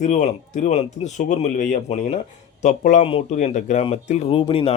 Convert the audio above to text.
திருவலத்துலேருந்து sugar mill வழியாக போனீங்கன்னா தொப்பலாமோட்டூர் என்ற கிராமத்தில் ரூபினி.